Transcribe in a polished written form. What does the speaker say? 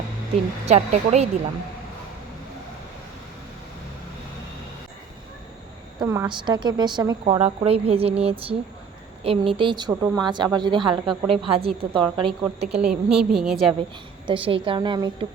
3-4টে করেই দিলাম। তো মাছটাকে বেশ আমি কড়া করেই ভেজে নিয়েছি। এমনিতেই ছোট মাছ, আবার যদি হালকা করে ভাজি তো তরকারি করতে গেলে এমনিই ভেঙে যাবে, তো সেই কারণে আমি একটু।